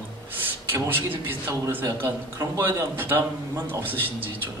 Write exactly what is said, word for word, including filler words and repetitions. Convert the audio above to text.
개봉 시기도 비슷하고 그래서 약간 그런 거에 대한 부담은 없으신지 좀.